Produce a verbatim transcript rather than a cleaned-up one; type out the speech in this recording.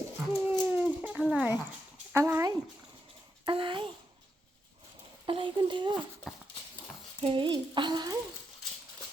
อะไร อะไร อะไร อะไรคุณเธอ เฮ้ย อะไร